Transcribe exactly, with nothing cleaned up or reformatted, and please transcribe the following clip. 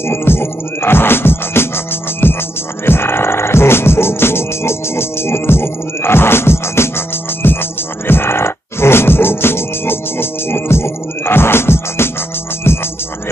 (no speech)